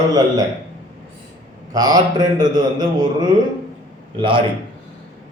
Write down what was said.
அல்ல. காற்றுன்றது வந்து ஒரு லாரி.